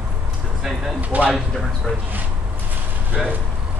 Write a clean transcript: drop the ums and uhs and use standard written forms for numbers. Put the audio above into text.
Is it the same thing? Well, I used a different spreadsheet. Okay.